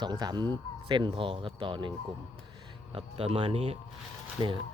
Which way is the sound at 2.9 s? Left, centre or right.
Right.